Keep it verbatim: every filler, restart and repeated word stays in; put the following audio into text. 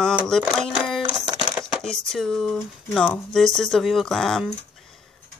Uh, lip liners. These two, no, this is the Viva Glam.